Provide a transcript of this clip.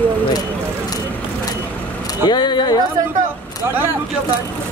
Here.